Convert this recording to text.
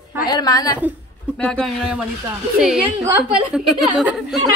Hermana, vea que me miro bien bonita. Sí. Bien guapa la mira.